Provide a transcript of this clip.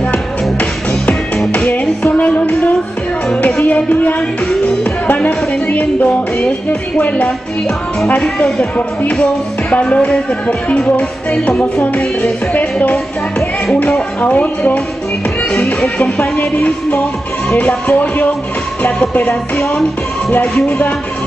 Bien, son alumnos que día a día van aprendiendo en nuestra escuela hábitos deportivos, valores deportivos, como son el respeto uno a otro, ¿sí? El compañerismo, el apoyo, la cooperación, la ayuda.